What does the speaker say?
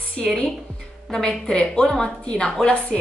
Sieri da mettere o la mattina o la sera.